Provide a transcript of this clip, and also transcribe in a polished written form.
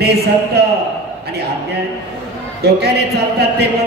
ते संत आणि अज्ञान डोक्याने चालतात ते.